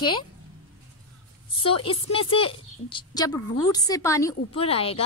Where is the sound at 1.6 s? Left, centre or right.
Centre.